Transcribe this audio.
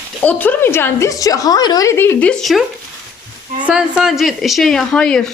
Oturmayacaksın, diz çök. Hayır, öyle değil, diz çök. Sen sadece şey, hayır.